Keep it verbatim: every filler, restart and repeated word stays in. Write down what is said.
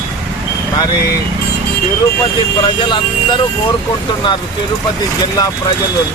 మరి తిరుపతి ప్రజలందరూ కోరుకుంటున్నారు, తిరుపతి జిల్లా ప్రజలు.